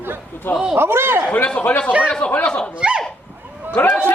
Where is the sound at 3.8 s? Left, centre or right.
Left.